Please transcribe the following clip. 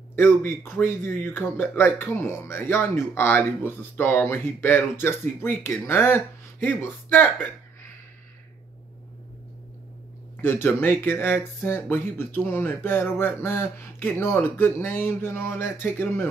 It would be crazy if you come back. Like, come on, man. Y'all knew Ottey was a star when he battled Jesse Rican, man. He was snapping. The Jamaican accent, what he was doing in battle rap, man. Getting all the good names and all that, taking them in.